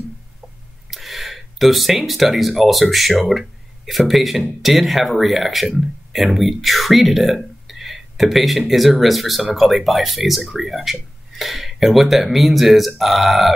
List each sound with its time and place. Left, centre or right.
0.8 s speech: centre